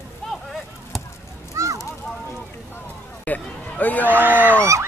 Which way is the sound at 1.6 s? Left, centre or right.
Right.